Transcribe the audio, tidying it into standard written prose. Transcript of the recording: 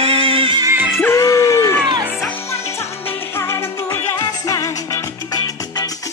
Someone taught me how to move last night.